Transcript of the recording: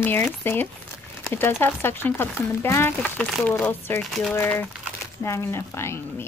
MirrorSafe. It does have suction cups in the back. It's just a little circular magnifying